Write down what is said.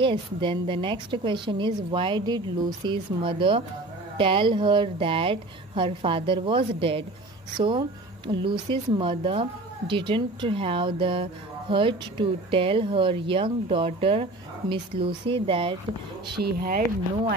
Yes, then the next question is, why did Lucy's mother tell her that her father was dead? So Lucy's mother didn't have the heart to tell her young daughter Miss Lucy that she had no